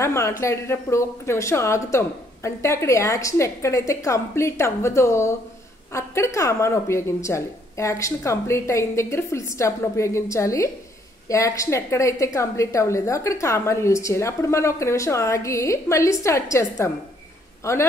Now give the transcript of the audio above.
మాట్లాడేటప్పుడు ఒక్క నిమిషం ఆగుతాం అంటే అక్కడ యాక్షన్ ఎక్కడైతే కంప్లీట్ అవ్వదో అక్కడ కామాను ఉపయోగించాలి. యాక్షన్ కంప్లీట్ అయిన దగ్గర ఫుల్ స్టాప్ను ఉపయోగించాలి. యాక్షన్ ఎక్కడైతే కంప్లీట్ అవ్వలేదో అక్కడ కామాను యూజ్ చేయాలి. అప్పుడు మనం ఒక్క నిమిషం ఆగి మళ్ళీ స్టార్ట్ చేస్తాము, అవునా?